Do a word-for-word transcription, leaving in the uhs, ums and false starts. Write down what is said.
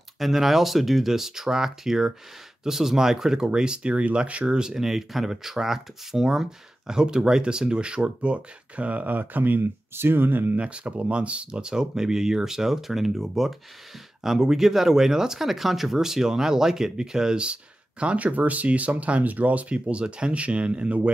And then I also do this tract here. This was my critical race theory lectures in a kind of a tract form. I hope to write this into a short book uh, coming soon in the next couple of months, let's hope, maybe a year or so, turn it into a book. Um, but we give that away. Now that's kind of controversial, and I like it because controversy sometimes draws people's attention in the way